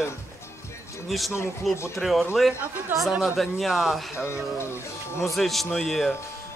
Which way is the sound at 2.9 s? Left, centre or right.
Right.